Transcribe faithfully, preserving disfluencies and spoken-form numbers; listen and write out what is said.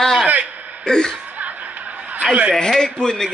Too late. I used to hate putting together.